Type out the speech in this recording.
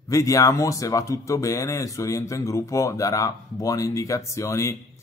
Vediamo se va tutto bene, il suo rientro in gruppo darà buone indicazioni.